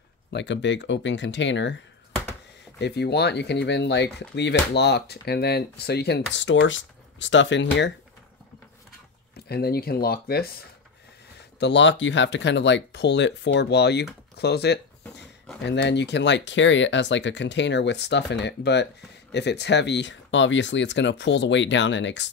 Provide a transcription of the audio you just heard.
Like a big open container. If you want, you can even like leave it locked, and then so you can store stuff in here, and then you can lock this. The lock, you have to kind of like pull it forward while you close it, and then you can like carry it as like a container with stuff in it. But if it's heavy, obviously it's going to pull the weight down and